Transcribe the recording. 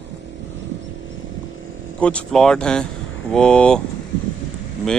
कुछ प्लॉट हैं वो।